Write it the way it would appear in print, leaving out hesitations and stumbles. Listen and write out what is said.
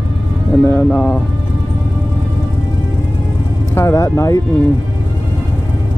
And then kind of that night and